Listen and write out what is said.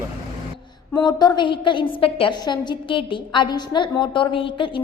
Motor vehicle inspector Shamjith KT, additional motor vehicle.